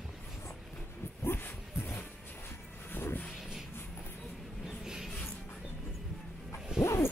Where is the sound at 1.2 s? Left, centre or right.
Left.